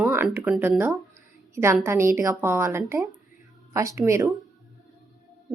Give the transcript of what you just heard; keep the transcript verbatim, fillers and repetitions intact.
అంటుకుంటుందో ఇదంతా నీట్గా పోవాలంటే ఫస్ట్ మీరు.